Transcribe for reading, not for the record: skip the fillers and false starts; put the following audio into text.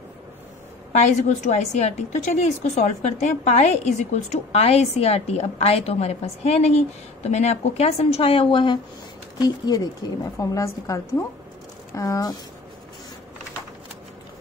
Pi is equals to ICRT। तो चलिए इसको सॉल्व करते हैं। Pi is equals to ICRT। अब आई तो हमारे पास है नहीं, तो मैंने आपको क्या समझाया हुआ है कि ये देखिए मैं फॉर्मूलाज निकालती हूँ।